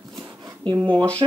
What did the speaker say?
И Моше.